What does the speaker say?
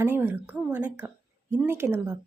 அனைவருக்கும் வணக்கம். இன்றைக்கி நம்ம